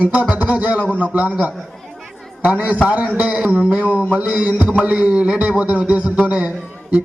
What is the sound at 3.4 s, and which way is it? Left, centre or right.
Speech, right.